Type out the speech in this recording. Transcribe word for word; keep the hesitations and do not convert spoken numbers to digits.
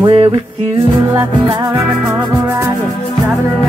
With you, laughing loud on a carnival ride, yeah, driving around.